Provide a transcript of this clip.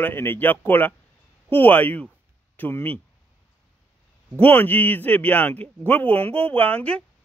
Eno ejja kukola. Who are you to me? Gwonjiyiza ebyange, gwe bwongo bwange.